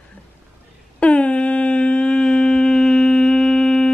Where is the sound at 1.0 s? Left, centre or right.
Left.